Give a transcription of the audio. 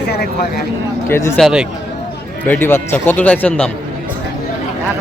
KG চারেক। বেটি বাচ্চা। কত চাইছেন দাম?